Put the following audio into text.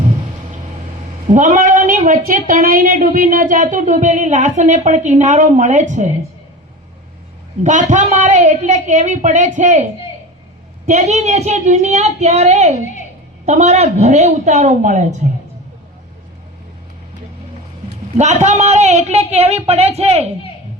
વમળોની વચ્ચે તણાઈને ડૂબી ન જાતું, ડૂબેલી લાશને પણ કિનારો મળે છે. ગાથા મારે એટલે કેવી પડે છે, ત્યજી દે છે દુનિયા ત્યારે તમારા ઘરે ઉતારો મળે છે. ગાથા મારે એટલે કેવી પડે છે.